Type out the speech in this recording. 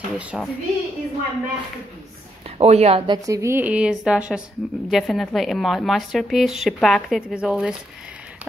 TV show. TV is my masterpiece. Oh yeah, the TV is Dasha's definitely a masterpiece. She packed it with all this.